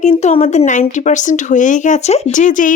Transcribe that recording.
কিন্তু আমাদের 90% হয়েই গেছে। যে যেই